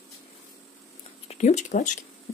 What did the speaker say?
Тут юбочки, платьишки.